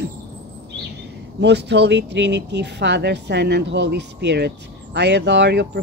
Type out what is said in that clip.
Most Holy Trinity, Father, Son, and Holy Spirit, I adore you.